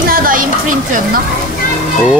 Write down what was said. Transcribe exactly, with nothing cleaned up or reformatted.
캐나다 imprint였나? 오.